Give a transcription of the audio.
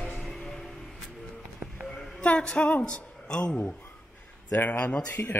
Dachshunds! Oh, they are not here.